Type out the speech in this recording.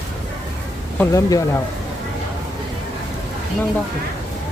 คนเริ่มเยอะแล้ว นั่งได้